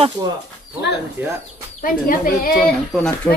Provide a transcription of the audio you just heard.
Bên phía về.